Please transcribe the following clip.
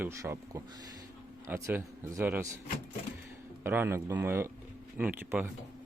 Шапку. А це зараз ранок, думаю, ну, типа.